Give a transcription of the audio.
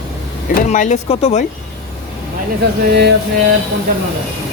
এটার মাইলেজ কত ভাই? মাইলেজ আছে আপনার 55,000।